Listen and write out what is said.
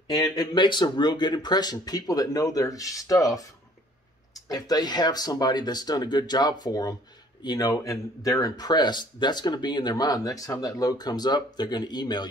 And it makes a real good impression. People that know their stuff, if they have somebody that's done a good job for them, and they're impressed, that's going to be in their mind. Next time that load comes up, they're going to email